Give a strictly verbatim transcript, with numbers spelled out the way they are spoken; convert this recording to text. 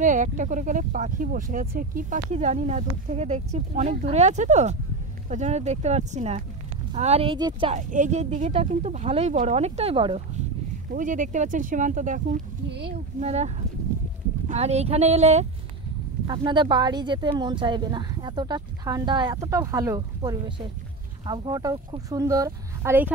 একটা করে করে পাখি বসে আছে, কি পাখি জানি না, দূর থেকে দেখছি, অনেক দূরে আছে তো ওই জন্য দেখতে পাচ্ছি না। আর এই যে এই যে দিঘিটা কিন্তু ভালোই বড়, অনেকটাই বড়। ওই যে দেখতে পাচ্ছেন সীমান্ত, দেখুন আপনারা। আর এইখানে এলে আপনাদের বাড়ি যেতে মন চাইবে না, এতটা ঠান্ডা, এতটা ভালো পরিবেশের আবহাওয়াটাও খুব সুন্দর। আর এইখানে।